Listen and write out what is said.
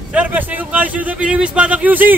Sir, best of College of the Philippines, Batang QC!